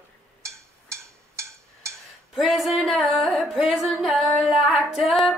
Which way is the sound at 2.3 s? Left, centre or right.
Centre.